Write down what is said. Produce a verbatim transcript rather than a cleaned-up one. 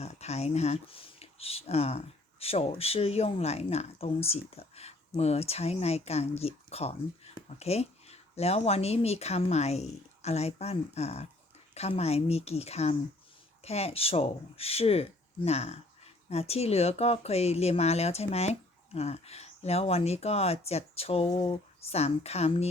ไทยนะคะ手是用来拿东西的มือใช้ในการหยิบของโอเค แล้ววันนี้มีคำใหม่อะไรบ้างคำใหม่มีกี่คำ แค่手是拿นะที่เหลือก็เคยเรียนมาแล้วใช่ไหมอ่าแล้ววันนี้ก็จะโชว์สามคำนี้。